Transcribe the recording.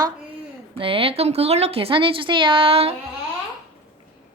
네, 그럼 그걸로 계산해 주세요. 네.